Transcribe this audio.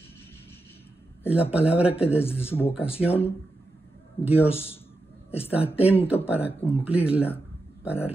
Es la palabra que desde su vocación Dios está atento para cumplirla, para